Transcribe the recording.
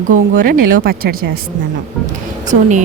గోంగూర నిలవ పచ్చడి చేస్తున్నాను. సో నేను.